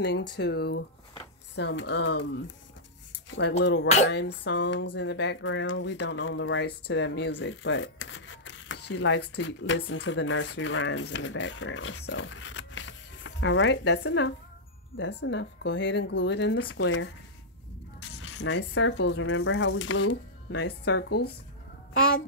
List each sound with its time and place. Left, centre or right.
0.0 s speech: left
3.3 s a sound: left
3.6 s speech: left
9.2 s a child's voice: left